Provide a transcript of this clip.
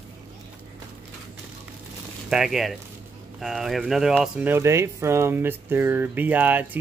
Back at it. We have another awesome mail day from Mr. BIT.